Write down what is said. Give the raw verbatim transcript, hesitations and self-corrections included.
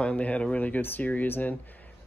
Finally had a really good series in.